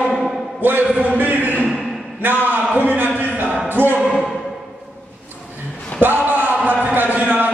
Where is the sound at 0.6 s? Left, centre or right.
Right.